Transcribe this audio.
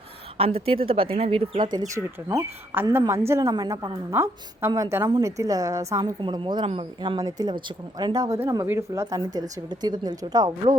அந்த தீர்த்தத்தை பார்த்திங்கன்னா வீடு ஃபுல்லாக தெளித்து விட்டுறணும். அந்த மஞ்சளை நம்ம என்ன பண்ணணும்னா, நம்ம தினமும் நெத்தியில் சாமி கும்பிடும் போது நம்ம நெத்தியில் வச்சுக்கணும். ரெண்டாவது, நம்ம வீடு ஃபுல்லாக தண்ணி தெளித்து விட்டு தீர்த்தம் தெளித்து விட்டு அவ்வளோ.